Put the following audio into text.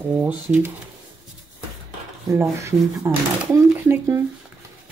Großen Laschen einmal umknicken.